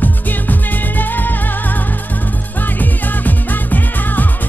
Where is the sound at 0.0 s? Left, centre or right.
Left.